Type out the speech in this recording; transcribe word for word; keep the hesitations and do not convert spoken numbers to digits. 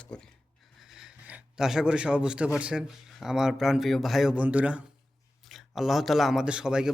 করি। তো আশা করি সবাই বুঝতে পারছেন আমার প্রাণপ্রিয় ভাই ও বন্ধুরা। আল্লাহ তাআলা আমাদের সবাইকে।